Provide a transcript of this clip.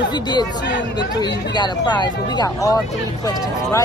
If we did 2 to 3, we got a prize, but we got all 3 questions right.